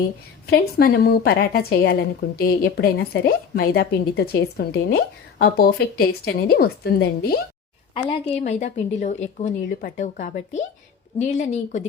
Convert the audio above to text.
Friends, మనము పరాటా చేయాలనుకుంటే ఎప్పుడైనా సరే మైదా పిండితో చేసుకుంటేనే ఆ పర్ఫెక్ట్ టేస్ట్ అనేది వస్తుందండి. అలాగే మైదా పిండిలో ఎక్కువ నీళ్లు పట్టవు కాబట్టి నీళ్ళని కొద్ది